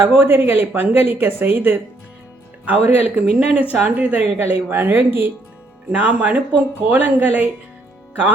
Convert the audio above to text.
சகோதரிகளை பங்களிக்க செய்து அவர்களுக்கு மின்னணு சான்றிதழ்களை வழங்கி நாம் அனுப்பும் கோலங்களை.